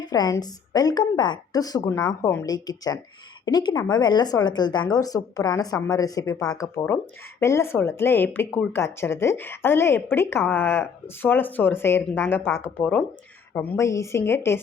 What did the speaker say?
Friends, welcome back to Suguna homely kitchen. இன்றைக்கி நம்ம வெள்ளை சோளத்தில் தாங்க ஒரு சூப்பரான சம்மர் ரெசிபி பார்க்க போகிறோம். வெள்ளை சோளத்தில் எப்படி கூழ் காய்ச்சறது, அதில் எப்படி சோள சோறு செய்கிறது தாங்க பார்க்க போகிறோம். ரொம்ப ஈஸிங்க, டேஸ்ட்.